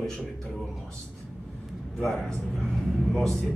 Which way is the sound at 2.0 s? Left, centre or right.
Centre.